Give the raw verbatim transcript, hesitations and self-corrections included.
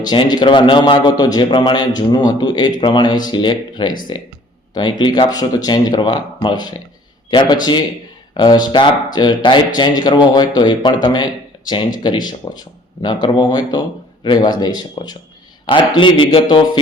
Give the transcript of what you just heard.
Change કરવા ન માગો તો જે પ્રમાણે જૂનું હતું એ જ પ્રમાણે સિલેક્ટ રહેશે. તો અહીં ક્લિક આપશો તો ચેન્જ કરવા મળશે. ત્યાર પછી staff type change કરવો હોય તો એ પણ તમે ચેન્જ કરી શકો છો, ન કરવો હોય તો રહેવા દઈ શકો છો. આટલી વિગતો.